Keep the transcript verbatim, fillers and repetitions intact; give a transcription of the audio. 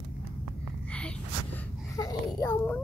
Hei, hei,